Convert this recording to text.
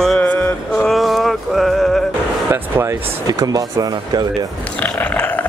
Awkward. Best place. If you come to Barcelona, go here.